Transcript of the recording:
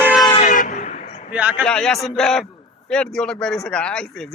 ইয়াসিন ভাই পেট দিয়ে অনেক বেরিয়েছে গা আইছে।